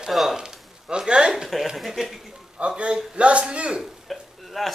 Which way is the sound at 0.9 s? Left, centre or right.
Right.